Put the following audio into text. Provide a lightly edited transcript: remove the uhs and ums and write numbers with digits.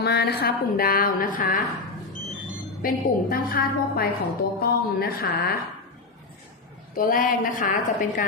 มานะคะปุ่มดาวนะคะ เป็นปุ่มตั้งค่าทั่วไปของตัวกล้องนะคะ ตัวแรกนะคะจะเป็นการ